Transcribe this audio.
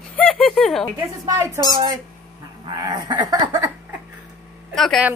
I guess it's my toy. Okay, I'm